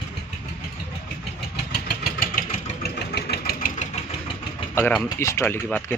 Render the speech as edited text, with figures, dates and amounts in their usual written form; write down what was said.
अगर हम इस ट्राली की बात करें।